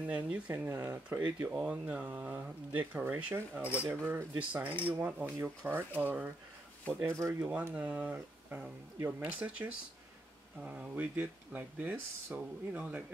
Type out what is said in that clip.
And then you can create your own decoration, whatever design you want on your card or whatever you want, your messages. We did like this, so you know, like.